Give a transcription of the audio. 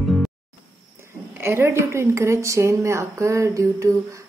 Error due to incorrect chain may occur due to